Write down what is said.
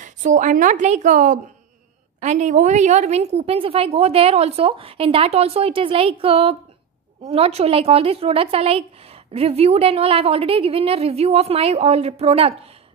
So I'm not like, and over here win coupons, if I go there also, and that also it is like not sure, like all these products are like reviewed and all. I've already given a review of my all product.